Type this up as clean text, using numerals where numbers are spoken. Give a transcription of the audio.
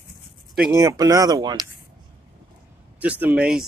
Picking up another one. Just amazing.